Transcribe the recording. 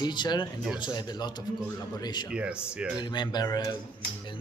Teacher and also have a lot of collaboration. Yes, yeah. You remember?